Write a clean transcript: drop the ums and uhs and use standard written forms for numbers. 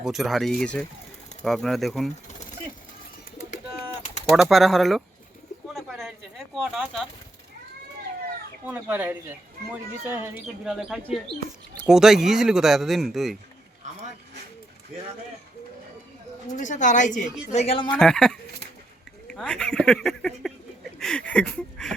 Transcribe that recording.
প্রচুর হারিয়ে গেছে। তো আপনারা দেখুন কটা পায়রা হারালো। অনেক পায়রা হারিয়েছে, এ কটা স্যার, অনেক পায়রা হারিয়েছে, মরে গেছে, হারিয়েছে, বিড়ালে খাইছে। কোথায় গিয়েছিলি কোথায় এতদিন তুই? পুলিশে তাড়াইছে, কোথায় গেল মানে? হ্যাঁ?